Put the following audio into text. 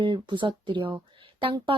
부서뜨려 땅바닥.